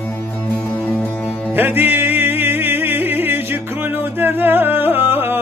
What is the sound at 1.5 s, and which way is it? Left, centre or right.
Music, right.